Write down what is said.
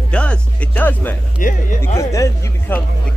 It does matter. Yeah. Because then you become the